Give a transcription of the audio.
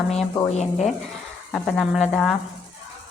സമയം പോയി എന്റെ. അപ്പം നമ്മളതാ.